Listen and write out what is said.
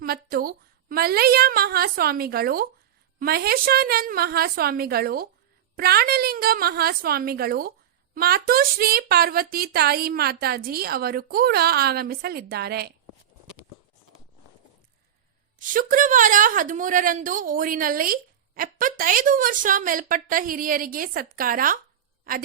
ಮತ್ತು ಮಲ್ಲಯ್ಯ ಮಹಾಸ್ವಾಮಿಗಳು, ಮಹೇಶಾನಂದ್ ಮಹಾಸ್ವಾಮಿಗಳು, ಪ್ರಾಣಲಿಂಗ ಮಹಾಸ್ವಾಮಿಗಳು, ಮಾತೋಶ್ರೀ ಪಾರ್ವತಿ ತಾಯಿ ಮಾತಾಜಿ ಅವರು ಕೂಡ ಆಗಮಿಸಲಿದ್ದಾರೆ. ಶುಕ್ರವಾರ 13ರಂದು ಊರಿನಲ್ಲಿ 75 ವರ್ಷ ಮೇಲ್ಪಟ್ಟ ಹಿರಿಯರಿಗೆ ಸತ್ಕಾರ.